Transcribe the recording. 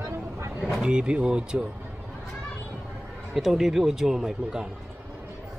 DB Audio. Itong DB Audio mo, Mike, magkano?